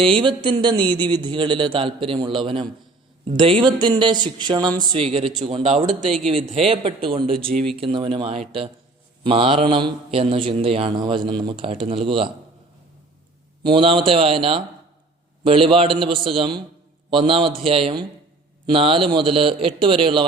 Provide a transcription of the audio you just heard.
ദൈവത്തിന്റെ നീതിവിധികളിൽ താല്പര്യമുള്ളവനും ദൈവത്തിന്റെ ശിക്ഷണം സ്വീകരിച്ചുകൊണ്ട് അവിടത്തേക്ക് വിധേയപ്പെട്ടുകൊണ്ട് ജീവിക്കുന്നവനുമായിട്ട് മാറണം എന്ന ചിന്തയാണ് വചനം നമുക്കായിട്ട് നൽകുക. മൂന്നാമത്തെ വായന വെളിപാടിന്റെ പുസ്തകം 1-ാം അധ്യായം 4 മുതൽ 8 വരെയുള്ള.